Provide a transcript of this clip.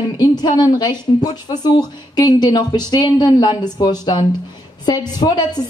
Internen rechten Putschversuch gegen den noch bestehenden Landesvorstand. Selbst vor der